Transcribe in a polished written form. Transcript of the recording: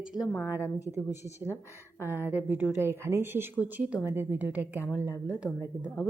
ছিল মা আর আমি খেতে বসেছিলাম। আর ভিডিওটা এখানেই শেষ করছি। তোমাদের ভিডিওটা কেমন লাগলো তোমরা কিন্তু।